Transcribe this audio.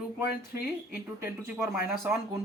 2.3 into 10 to the power minus 1 গুণ।